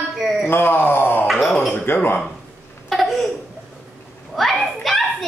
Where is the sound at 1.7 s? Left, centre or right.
Left.